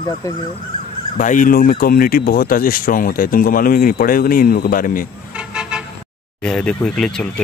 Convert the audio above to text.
जाते भी है। भाई इन लोग में कम्युनिटी बहुत स्ट्रांग होता है, तुमको मालूम है कि नहीं? पढ़े हो कि नहीं इन लोग के बारे में? है देखो एकले चलते।